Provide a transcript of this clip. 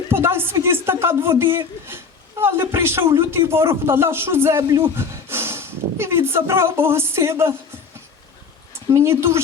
Подасть мені стакан води, але прийшов лютий ворог на нашу землю, і він забрав мого сина. Мені дуже.